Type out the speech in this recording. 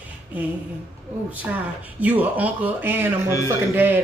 And, oh, child, you an uncle and a motherfucking dad.